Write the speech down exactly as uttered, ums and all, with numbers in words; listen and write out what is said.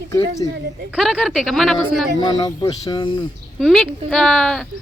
करते. खरं करते का मनापासून? मनापासून. मी अं,